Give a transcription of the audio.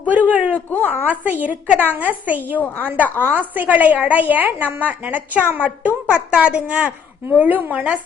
ஒவ்வொருவருக்கும் ஆசை இருக்கதாங்க செய்யும். அந்த ஆசைகளை அடைய நம்ம நினைச்சா மட்டும் பத்தாதுங்க. முழு மனசு.